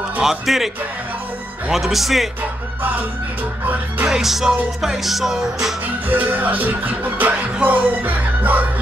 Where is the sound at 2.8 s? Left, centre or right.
Right.